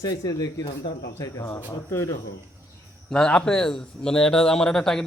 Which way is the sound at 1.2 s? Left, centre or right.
Left.